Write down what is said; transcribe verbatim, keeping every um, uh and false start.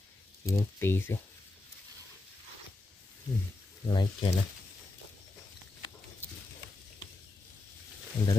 Những tí xíu lấy kia này.